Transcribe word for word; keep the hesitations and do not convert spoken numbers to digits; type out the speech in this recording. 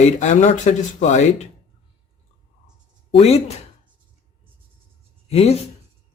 I am not satisfied with his.